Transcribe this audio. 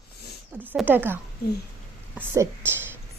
അത് സെറ്റാക്കാം. സെറ്റ്.